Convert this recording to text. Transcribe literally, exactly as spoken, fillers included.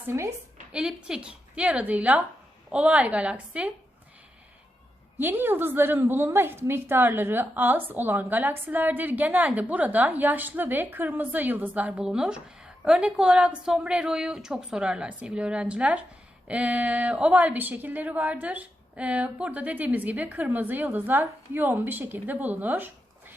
Galaksimiz eliptik, diğer adıyla oval galaksi. Yeni yıldızların bulunma miktarları az olan galaksilerdir. Genelde burada yaşlı ve kırmızı yıldızlar bulunur. Örnek olarak Sombrero'yu çok sorarlar sevgili öğrenciler. Ee, oval bir şekilleri vardır. Ee, burada dediğimiz gibi kırmızı yıldızlar yoğun bir şekilde bulunur.